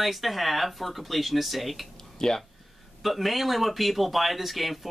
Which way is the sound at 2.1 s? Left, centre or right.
Centre.